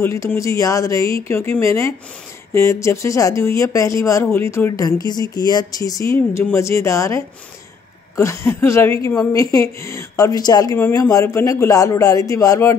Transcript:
होली तो मुझे याद रही, क्योंकि मैंने जब से शादी हुई है पहली बार होली थोड़ी ढंग की सी की है, अच्छी सी, जो मज़ेदार है। रवि की मम्मी और विशाल की मम्मी हमारे ऊपर ना गुलाल उड़ा रही थी बार बार।